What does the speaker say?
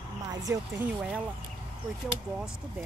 Mas eu tenho ela porque eu gosto dela.